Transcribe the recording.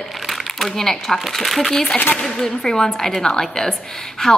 Organic chocolate chip cookies. I tried the gluten-free ones. I did not like those.